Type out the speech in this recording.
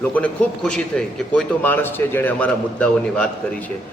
લોકોને ખૂબ ખુશી થઈ કે કોઈ તો માણસ છે જેણે અમારા મુદ્દાઓની વાત કરી છે.